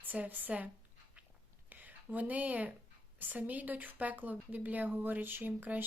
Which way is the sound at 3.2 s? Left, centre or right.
Right.